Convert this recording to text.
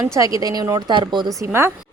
ಆಗಿದೆ, ನೀವು ನೋಡ್ತಾ ಇರ್ಬೋದು ಸೀಮಾ.